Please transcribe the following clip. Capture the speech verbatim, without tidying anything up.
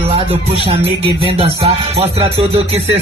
Lado, puxa amigo e vem dançar. Mostra tudo que cê.